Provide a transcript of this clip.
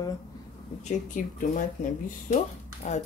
Totie cube tomate na biso.